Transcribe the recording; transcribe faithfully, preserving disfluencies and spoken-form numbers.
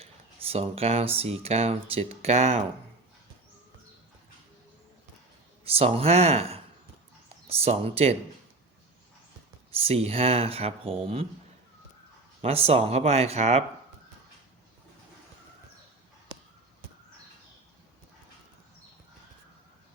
สองเก้า สี่เก้า เจ็ดเก้า สองห้า สองเจ็ด สี่ห้าครับผม มัดสองเข้าไปครับ